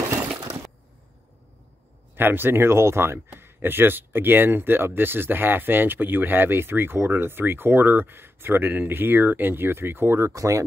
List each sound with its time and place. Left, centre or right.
2.1 s speech: right